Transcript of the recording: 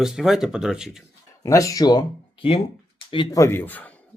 Ви успіваєте подрочити? На що Кім відповів?